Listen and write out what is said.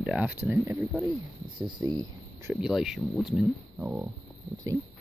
Good afternoon, everybody. This is the Tribulation Woodsman, or Woodsy.